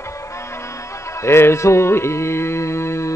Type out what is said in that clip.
해소일.